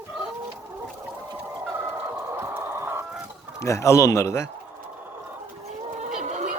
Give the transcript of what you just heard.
Al onları da.